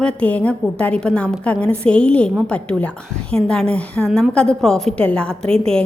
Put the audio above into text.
തേങ്ങ കൂട്ടാൻ ഇപ്പം നമുക്കങ്ങനെ സെയിൽ ചെയ്യുമ്പം പറ്റില്ല. എന്താണ്, നമുക്കത് പ്രോഫിറ്റല്ല അത്രയും തേങ്ങ.